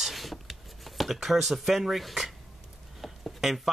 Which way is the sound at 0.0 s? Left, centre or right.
Centre.